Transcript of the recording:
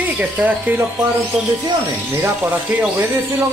Que esté aquí los pájaros en condiciones. Mira, por aquí os voy a decir lo